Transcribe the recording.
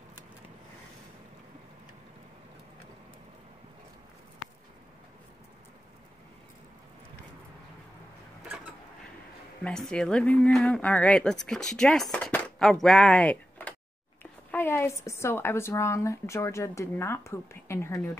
Messy living room. All right, let's get you dressed. All right. Hi guys, so I was wrong. Georgia did not poop in her new